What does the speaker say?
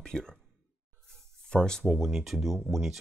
Computer. First, what we need to do, we need to